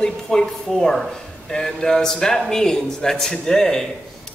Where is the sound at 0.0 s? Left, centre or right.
Centre.